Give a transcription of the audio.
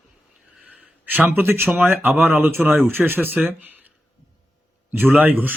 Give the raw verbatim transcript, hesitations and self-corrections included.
সাম্প্রতিক সময় আবার আলোচনায় উঠে এসেছে জুলাই ঘোষণা।